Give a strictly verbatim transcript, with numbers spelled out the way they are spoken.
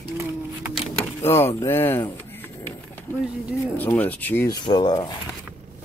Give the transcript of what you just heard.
Oh, damn. What did you do? Some of this cheese fell out.